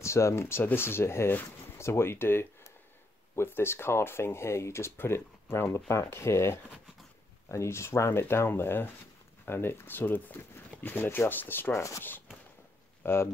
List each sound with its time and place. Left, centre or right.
0.0 s speech: left
11.7 s speech: left
13.0 s speech: left